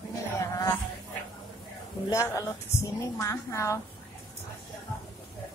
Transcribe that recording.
Ini ya gula kalau di sini mahal.